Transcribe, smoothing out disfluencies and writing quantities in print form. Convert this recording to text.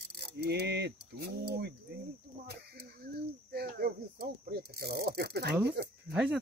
E doido, hein? Eu vi só o preto aquela hora. Vai, Zé.